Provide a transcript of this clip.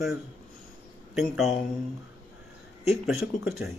टिंग टोंग, एक pressure cooker चाहिए।